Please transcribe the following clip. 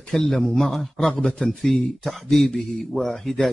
يتكلم معه رغبة في تحبيبه وهدايته.